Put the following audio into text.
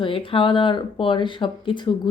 খাওয়া দাওয়ার পরে সব কিছু।